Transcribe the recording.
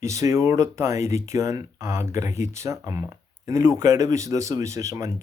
ഈശോയോടൊത്തായിരിക്കാൻ ആഗ്രഹിച്ച അമ്മ. ഇന്ന് ലൂക്കായുടെ വിശുദ്ധ സുവിശേഷം.